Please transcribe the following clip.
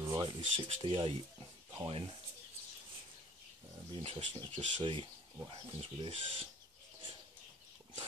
Rightly 68 pine. It'll be interesting to just see what happens with this.